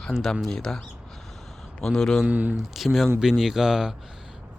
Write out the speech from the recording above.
한답니다. 오늘은 김형빈이가